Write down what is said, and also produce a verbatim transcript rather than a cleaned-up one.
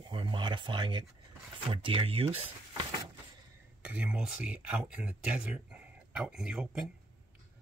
Or modifying it for their use, because you're mostly out in the desert, out in the open.